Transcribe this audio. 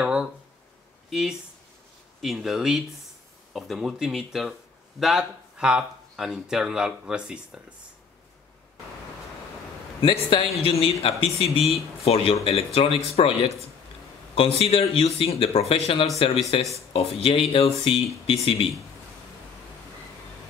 Error is in the leads of the multimeter that have an internal resistance. Next time you need a PCB for your electronics project, consider using the professional services of JLCPCB.